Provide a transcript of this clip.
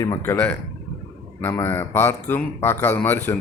மக்களை நம்ம பார்த்தும் பார்க்காத மாதிரி சென்று.